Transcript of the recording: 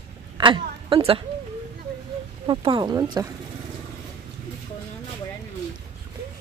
Ai, हुन्छ. Papa, हुन्छ.